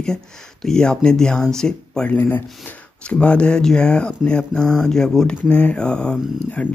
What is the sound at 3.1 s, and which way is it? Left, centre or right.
Speech, centre.